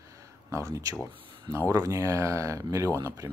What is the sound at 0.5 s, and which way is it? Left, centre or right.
Speech, right.